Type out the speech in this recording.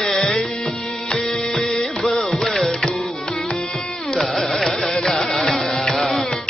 ಭವದು.